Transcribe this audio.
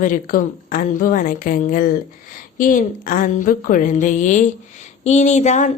அனைவருக்கும் அன்பு வணக்கங்கள். என் அன்பு குழந்தையே, இனிதான்.